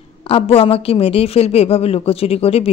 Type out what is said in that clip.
আব্বু আমাকে মেরেই ফেলবে এভাবে লুকোচুরি করে।